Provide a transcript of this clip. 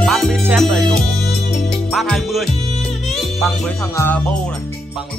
Bát bít set đầy đủ, bát 20 bằng với thằng Bâu này, bằng với.